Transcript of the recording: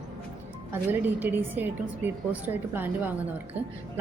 അതുപോലെ DTDC ആയിട്ടും speed പോസ്റ്റുമായിട്ട് plant വാങ്ങുന്നവർക്ക്.